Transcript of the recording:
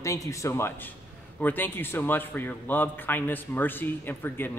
Thank you so much. Lord, thank you so much for your love, kindness, mercy, and forgiveness.